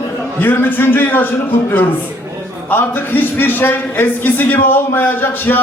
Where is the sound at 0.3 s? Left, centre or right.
Left.